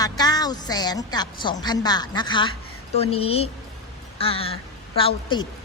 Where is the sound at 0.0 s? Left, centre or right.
Centre.